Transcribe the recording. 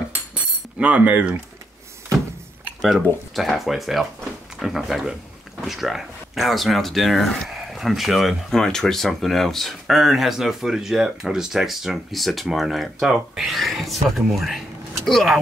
Not amazing. Edible. It's a halfway fail. It's not that good. Just dry. Alex went out to dinner. I'm chilling. I might twitch something else. Ern has no footage yet. I just texted him. He said tomorrow night. So, it's fucking morning. Ugh, I